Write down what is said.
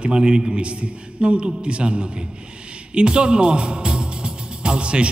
Settimana enigmistica. Non tutti sanno che intorno al